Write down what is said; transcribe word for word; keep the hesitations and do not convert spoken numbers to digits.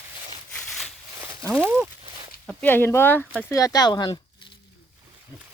เอ้า อาเปียเห็นบ่คอยเสื้อเจ้าหัน